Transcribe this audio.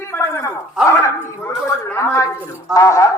పట్టణము. అవును. నామాంకితము. ఆహా.